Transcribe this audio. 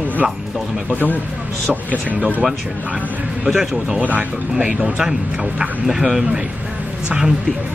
腍度同埋嗰種熟嘅程度嘅溫泉蛋，佢真係做到，但係佢個味道真係唔夠蛋嘅香味，爭啲。